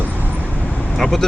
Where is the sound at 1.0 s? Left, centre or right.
Centre.